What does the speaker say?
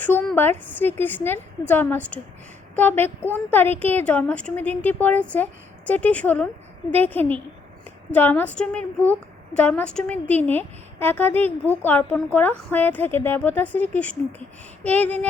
সোমবার শ্রীকৃষ্ণের জন্মাষ্টমী। তবে কোন তারিখে এই জন্মাষ্টমী দিনটি পড়েছে সেটি চলুন দেখে নিই। জন্মাষ্টমীর ভোগ, জন্মাষ্টমীর দিনে একাধিক ভোগ অর্পণ করা হয়ে থাকে দেবতা শ্রীকৃষ্ণকে। এই দিনে।